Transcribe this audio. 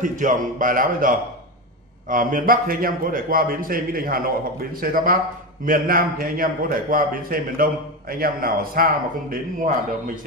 Thị trường bài lá bây giờ. Ở miền Bắc thì anh em có thể qua bến xe Mỹ Đình Hà Nội hoặc bến xe Giáp Bát. Miền Nam thì anh em có thể qua bến xe miền Đông. Anh em nào xa mà không đến mua hàng được, mình sẽ.